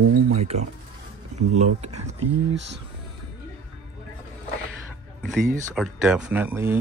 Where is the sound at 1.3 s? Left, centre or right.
Centre.